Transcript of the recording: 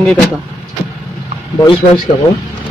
का था? 22-22 का भाव।